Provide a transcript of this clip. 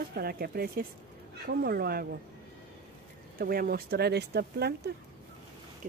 Para que aprecies cómo lo hago. Te voy a mostrar esta planta que